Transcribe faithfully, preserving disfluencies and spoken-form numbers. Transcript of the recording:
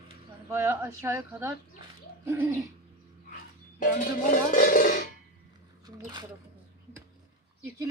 Yani bayağı aşağıya kadar yandım ama şimdi bu tarafı. İkili.